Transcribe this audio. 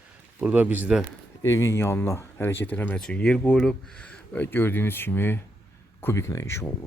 Burada bizdə evin yanına hərəkət eləmək üçün yer qoyulub və gördüyünüz kimi kubiklə inşa olunub.